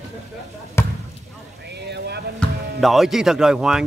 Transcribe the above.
Đổi chiến thuật rồi, Hoàng.